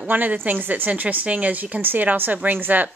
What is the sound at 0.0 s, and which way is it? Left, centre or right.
Speech, right.